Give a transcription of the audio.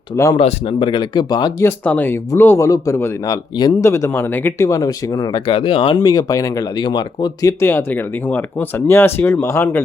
துலாம் ராசி நண்பர்களுக்கு பாக்கியஸ்தானம் இவ்வளோ வலு பெறுவதனால் எந்த விதமான நெகட்டிவான விஷயங்களும் நடக்காது. ஆன்மீக பயணங்கள் அதிகமாக இருக்கும், தீர்த்த யாத்திரைகள் அதிகமாக இருக்கும், சன்னியாசிகள் மகான்கள்.